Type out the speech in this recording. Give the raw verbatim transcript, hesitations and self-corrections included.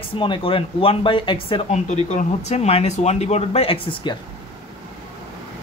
মনে করেন, one by এক্সের অন্তরীকরণ হচ্ছে minus one divided by x square.